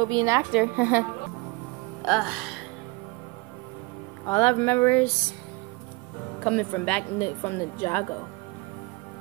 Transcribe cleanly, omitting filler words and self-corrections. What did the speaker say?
Be an actor. All I remember is coming from back from Ninjago.